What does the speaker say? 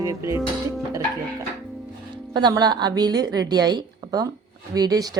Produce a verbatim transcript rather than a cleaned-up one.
വേപ്പില ഇട്ടിട്ട് ഇറക്കി വെക്കാം. അപ്പം നമ്മൾ അവിയൽ റെഡിയായി. അപ്പം വീഡിയോ ഇഷ്ടം.